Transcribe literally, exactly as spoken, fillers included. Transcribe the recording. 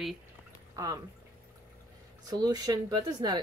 Um, solution, but this is not.